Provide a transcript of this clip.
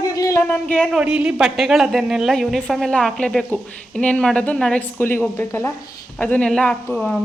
ಇರಲಿಲ್ಲ ನನಗೆ. ನೋಡಿ, ಇಲ್ಲಿ ಬಟ್ಟೆಗಳು ಅದನ್ನೆಲ್ಲ ಯೂನಿಫಾರ್ಮ್ ಎಲ್ಲ ಹಾಕ್ಲೇಬೇಕು. ಇನ್ನೇನು ಮಾಡೋದು, ನಾಳೆ ಸ್ಕೂಲಿಗೆ ಹೋಗ್ಬೇಕಲ್ಲ, ಅದನ್ನೆಲ್ಲ.